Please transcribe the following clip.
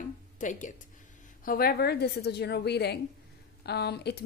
Take it. However, this is a general reading. It